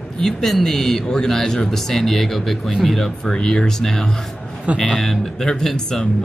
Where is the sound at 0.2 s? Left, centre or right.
Centre.